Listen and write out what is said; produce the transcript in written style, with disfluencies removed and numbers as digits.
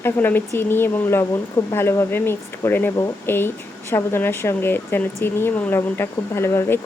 এখন আমি চিনি এবং লবণ খুব ভালোভাবে মিক্সড করে নেব এই সাবুদানার সঙ্গে, যেন চিনি এবং লবণটা খুব ভালোভাবে।